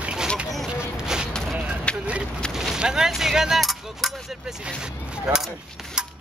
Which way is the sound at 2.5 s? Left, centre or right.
Centre.